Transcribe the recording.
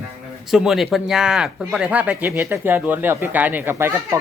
ซุมื้อนี้เพิ่นยากเพิ่นบ่ได้พาไปเก็บเห็ดจักเทื่อโดนแล้วปีกายนี่ก็ไปกับ